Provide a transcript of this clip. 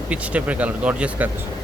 Pitch টাইপের colour, gorgeous কাজ।